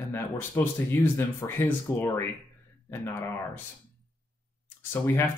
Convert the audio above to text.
and that we're supposed to use them for His glory and not ours. So we have